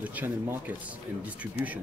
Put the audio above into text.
The channel markets and distribution.